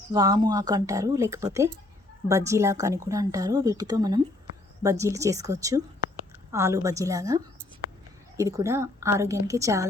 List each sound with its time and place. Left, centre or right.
0.1 s a woman's voice: centre